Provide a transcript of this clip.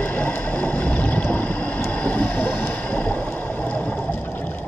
(no speech)